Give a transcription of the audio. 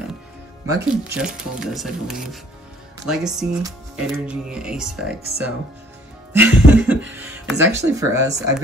Mudkip just pulled this, I believe. Legacy, Energy, Ace Spec. So it's actually for us.